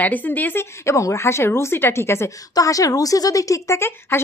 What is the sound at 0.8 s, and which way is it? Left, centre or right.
Speech, left.